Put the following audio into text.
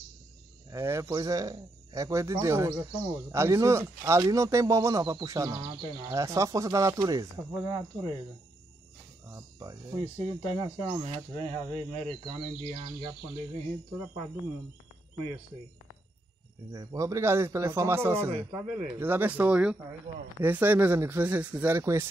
É, pois é. É coisa de Deus, né? É famoso. Ali não tem bomba não pra puxar, não. Não tem nada. É só a força da natureza. A força da natureza. Rapaz, é. Conhecido internacionalmente, vem já veio americano, indiano, japonês, vem gente de toda parte do mundo conhecer. É. Obrigado pela informação, senhor. Tá beleza. Deus abençoe, viu? Tá igual. É isso aí, meus amigos. Se vocês quiserem conhecer.